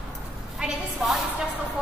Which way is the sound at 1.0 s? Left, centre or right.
Centre.